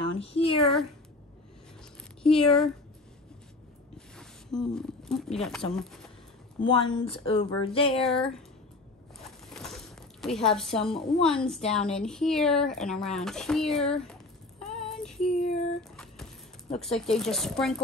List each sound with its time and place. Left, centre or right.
0.0 s a sound: centre
2.2 s speech: centre
4.2 s speech: centre
6.6 s speech: centre
9.5 s a woman's voice: centre
14.6 s child singing: centre
17.1 s speech: centre